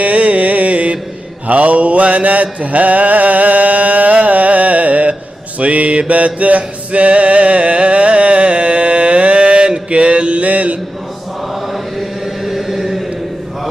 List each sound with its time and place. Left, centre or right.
0.0 s music: right
1.5 s mantra: right
5.6 s music: right
11.7 s chant: centre